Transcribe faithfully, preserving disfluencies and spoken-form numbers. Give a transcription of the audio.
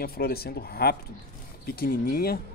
Florescendo rápido, pequenininha.